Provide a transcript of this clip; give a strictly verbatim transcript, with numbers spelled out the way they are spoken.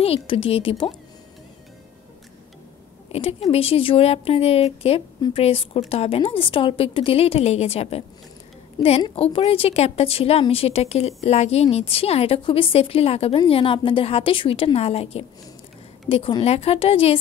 একটু দিয়ে দিব। এটাকে বেশি জোরে আপনাদেরকে প্রেস করতে হবে না, জাস্ট অল্প একটু দিলে এটা লেগে যাবে। দেন উপরে যে ক্যাপটা ছিল আমি সেটাকে লাগিয়ে নিচ্ছি, আর এটা খুবই সেফলি লাগাবেন যেন আপনাদের হাতে সুইটা না লাগে। দেখুন লেখাটা যে